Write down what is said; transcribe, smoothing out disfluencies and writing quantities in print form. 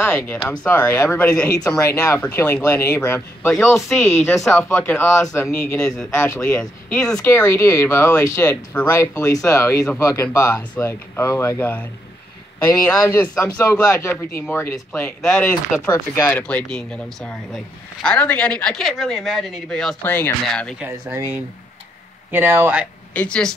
It. I'm sorry. Everybody hates him right now for killing Glenn and Abraham, but you'll see just how fucking awesome Negan actually is. He's a scary dude, but holy shit, for rightfully so, he's a fucking boss. Like, oh my god. I mean, I'm so glad Jeffrey Dean Morgan is playing. That is the perfect guy to play Negan. I'm sorry. Like, I can't really imagine anybody else playing him now because, I mean, you know, it's just.